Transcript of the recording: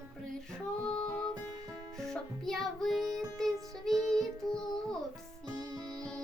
Прийшов, щоб явити світло всім.